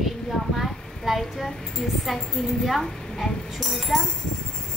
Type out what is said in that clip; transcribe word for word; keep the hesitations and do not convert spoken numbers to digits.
In your mind, later you second young and choose them.